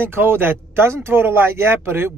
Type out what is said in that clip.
Code that doesn't throw the light yet, but it